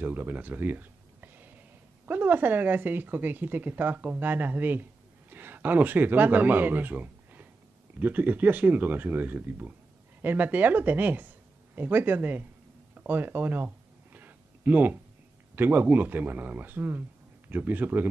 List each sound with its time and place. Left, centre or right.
0.0 s a man's voice: right
12.9 s a sound: right
15.5 s speech: right